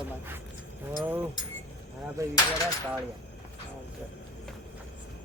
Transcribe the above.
હા ભાઈ, વિચાર કાળિયા.